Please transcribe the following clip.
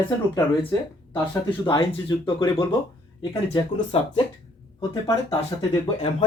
Present রূপটা রয়েছে, তার সাথে শুধু আইএনজি যুক্ত করে বলবো। এখানে যে কোনো সাবজেক্ট হতে পারে, তার সাথে দেখবো এম হয়।